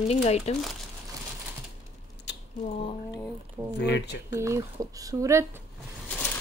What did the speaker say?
Item. वाह, बहुत ही खूबसूरत।